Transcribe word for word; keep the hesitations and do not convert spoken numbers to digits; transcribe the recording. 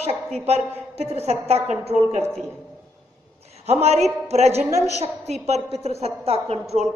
शक्ति पर पितृसत्ता कंट्रोल करती है, हमारी प्रजनन शक्ति पर पितृसत्ता कंट्रोल।